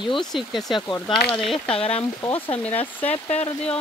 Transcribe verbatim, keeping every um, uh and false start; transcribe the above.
Yusi, que se acordaba de esta gran poza, mira, se perdió.